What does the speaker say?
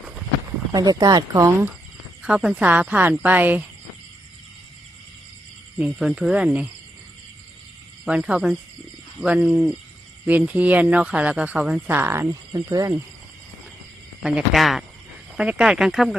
บรรยากาศของเข้าพรรษาผ่านไป นี่เพื่อนๆ นี่ วันเวียนเทียนเนาะค่ะ แล้วก็เข้าพรรษานี่เพื่อนๆ บรรยากาศกลางค่ำ